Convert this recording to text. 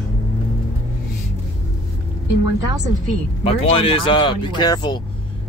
In 1,000 feet, my point is, be careful.